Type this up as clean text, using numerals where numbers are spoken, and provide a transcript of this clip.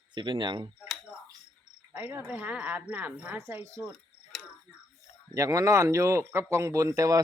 สิเป็นหยัง ไปเด้อ ไปหาอาบน้ำ หาใส่ชุด อยากมานอนอยู่กับกองบุญ แต่ว่า